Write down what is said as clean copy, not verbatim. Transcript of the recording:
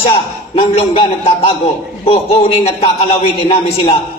Siya ng longga nagtatago, kukunin at kakalawitin namin sila.